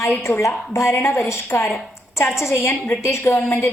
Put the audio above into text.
ആയിട്ടുള്ള ഭരണപരിഷ്കാരം ചർച്ച ചെയ്യാൻ ബ്രിട്ടീഷ് ഗവൺമെന്റ്.